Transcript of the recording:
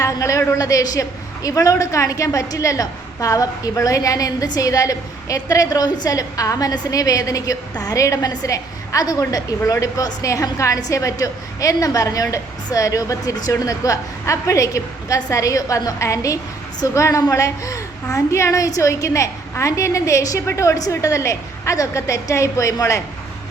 ആങ്ങളയോടുള്ള ദേഷ്യം ഇവളോട് കാണിക്കാൻ പറ്റില്ലല്ലോ. പാവം ഇവളെ ഞാൻ എന്ത് ചെയ്താലും എത്ര ദ്രോഹിച്ചാലും ആ മനസ്സിനെ വേദനിക്കൂ, താരയുടെ മനസ്സിനെ. അതുകൊണ്ട് ഇവളോടിപ്പോൾ സ്നേഹം കാണിച്ചേ പറ്റൂ എന്നും പറഞ്ഞുകൊണ്ട് സ്വരൂപ ചിരിച്ചുകൊണ്ട് നിൽക്കുക. അപ്പോഴേക്കും സരയു വന്നു. ആൻറ്റി സുഖമാണോ മോളെ? ആൻറ്റിയാണോ ഈ ചോദിക്കുന്നേ? ആൻറ്റി എന്നെ ദേഷ്യപ്പെട്ട് ഓടിച്ചു വിട്ടതല്ലേ? അതൊക്കെ തെറ്റായിപ്പോയി മോളെ.